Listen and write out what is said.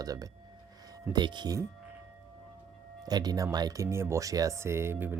যাবে। দেখি এডিনা মাইকে নিয়ে বসে আছে, বিভিন্ন।